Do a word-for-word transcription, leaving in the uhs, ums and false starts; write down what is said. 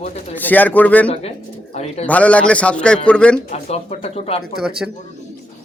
Share করবেন, ভালো লাগলে সাবস্ক্রাইব করবেন। আর দশ পাটটা ছোট, আট দেখতে পাচ্ছেন।